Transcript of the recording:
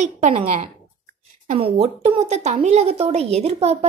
Click பண்ணுங்க. நம்ம ஒட்டுமொத்த தமிழகத்தோட எதிர்பார்ப்பா.